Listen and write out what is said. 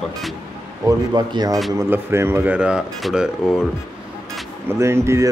बाकी है। और भी बाकी यहाँ पे मतलब फ्रेम वगैरह थोड़ा और मतलब इंटीरियर।